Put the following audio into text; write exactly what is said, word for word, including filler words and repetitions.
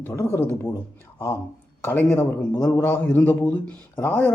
தொடர்கிறது போலும். ஆம், கலைஞர் அவர்கள் முதல்வராக இருந்தபோது ராஜ.